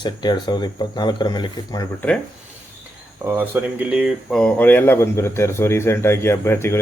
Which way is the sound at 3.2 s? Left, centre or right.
Centre.